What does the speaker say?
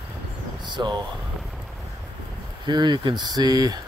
So here you can see